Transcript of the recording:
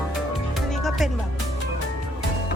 อันนี้ก็เป็นแบบ